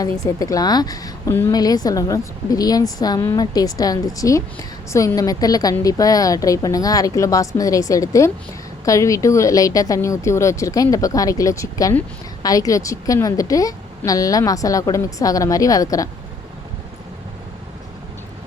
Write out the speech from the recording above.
அதையும் சேர்த்துக்கலாம். உண்மையிலேயே சொல்கிறேன் ஃப்ரெண்ட்ஸ், பிரியாணி செம்ம டேஸ்ட்டாக இருந்துச்சு. ஸோ இந்த மெத்தடில் கண்டிப்பாக ட்ரை பண்ணுங்கள். 1/2 கிலோ பாஸ்மதி ரைஸ் எடுத்து கழுவிட்டு லைட்டாக தண்ணி ஊற்றி ஊற வச்சுருக்கேன். இந்த பக்கம் 1/2 kilo chicken, 1/2 kilo chicken வந்துட்டு நல்லா மசாலா கூட மிக்ஸ் ஆகிற மாதிரி வதக்குறேன்.